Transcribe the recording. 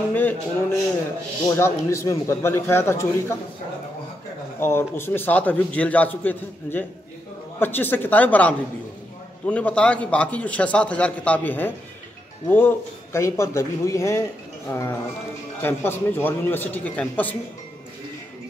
में उन्होंने 2019 में मुकदमा लिखाया था चोरी का और उसमें 7 अभियुक्त जेल जा चुके थे। 25 से किताबें बरामद भी हो गई। तो उन्होंने बताया कि बाकी जो 6-7 हज़ार किताबें हैं वो कहीं पर दबी हुई हैं कैंपस में, जौहर यूनिवर्सिटी के कैंपस में।